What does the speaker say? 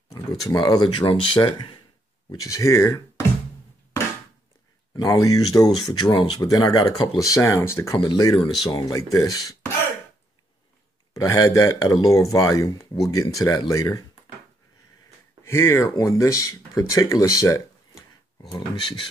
I'll go to my other drum set, which is here. And I only use those for drums, but then I got a couple of sounds that come in later in the song like this. But I had that at a lower volume. We'll get into that later. Here on this particular set, hold on, let me see.